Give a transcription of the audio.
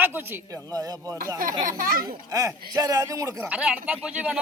குச்சி. எங்க போறது? சரி, அதுவும் கொடுக்குறேன். அரே, அடுத்த குச்சி வேணும்.